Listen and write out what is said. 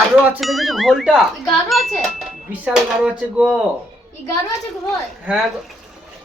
গাঢ় আছে, দেখেছো ঘোলটা? গাঢ় আছে। বিশাল গাঢ় আছে গো। গাঢ় আছে ঘোল। হ্যাঁ গো।